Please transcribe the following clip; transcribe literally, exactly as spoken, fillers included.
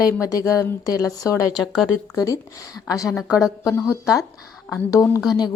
मध्ये गरम तेलात सोडायच्या करीत करीत, अशानं कडक पण होतात आणि दोन घणे.